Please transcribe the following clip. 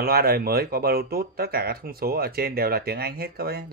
Loa đời mới có Bluetooth, tất cả các thông số ở trên đều là tiếng Anh hết các bác nhé.